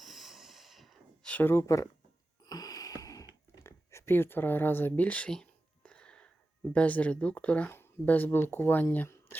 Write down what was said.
Шурупер в 1,5 рази більший, без редуктора, без блокування.